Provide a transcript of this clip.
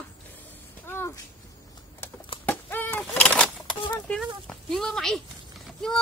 Tiến lên mày.